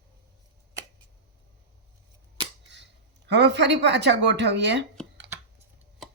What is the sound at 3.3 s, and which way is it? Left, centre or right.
Speech, right.